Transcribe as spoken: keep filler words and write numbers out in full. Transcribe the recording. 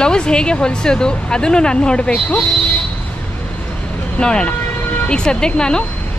Blouse ಹೇಗೆ ಹೊಲಿಸೋದು ಅದನ್ನು ನಾನು ನೋಡಬೇಕು, ನೋಡೋಣ. ಈಗ ಸದ್ಯಕ್ಕೆ ನಾನು.